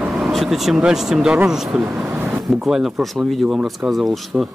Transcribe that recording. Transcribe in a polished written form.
Что-то чем дальше, тем дороже, что ли? Буквально в прошлом видео вам рассказывал, что